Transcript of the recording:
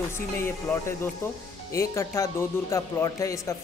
उसी में ये प्लॉट है दोस्तों। 1 कट्ठा 2 दूर का प्लॉट है। इसका।